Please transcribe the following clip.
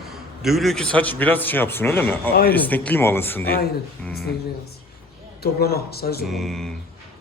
Dövülüyor ki saç biraz şey yapsın, öyle mi? Aynen. Esnekliği mi alınsın diye. Aynen. Esnekliği lazım. Toplama, saç toplama.